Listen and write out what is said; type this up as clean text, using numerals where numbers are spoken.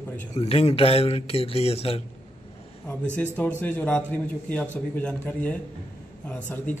Drink driver के लिए sir? विशेष तौर से जो रात्रि में, चूँकि आप सभी को जानकारी है, सर्दी।